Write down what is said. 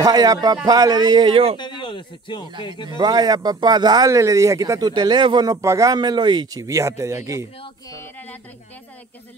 Vaya papá, le dije yo. ¿Qué te dio decepción? Vaya papá, dale, le dije, aquí está tu teléfono, pagámelo y chivíate de aquí. Yo creo que era la tristeza de que se le